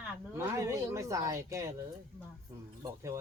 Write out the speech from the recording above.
ากเด้อ ไม่ใส่แก้เลย บอก บอกเทว